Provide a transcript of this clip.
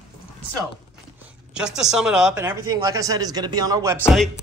So, just to sum it up, and everything, like I said, is going to be on our website.